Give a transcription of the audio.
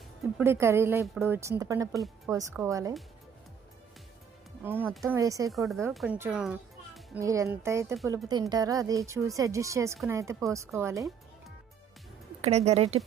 ఇప్పుడు ఈ కర్రీలో ఇప్పుడు చింతపండు పులుపు పోసుకోవాలి. మొత్తం వేసేయకూడదు, కొంచెం మీరు ఎంత అయితే పులుపు తింటారో అది చూసి అడ్జస్ట్ చేసుకుని అయితే పోసుకోవాలి. ఇక్కడ గరిటె.